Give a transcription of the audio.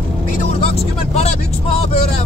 Pidur 20 parem 1 mahapööre.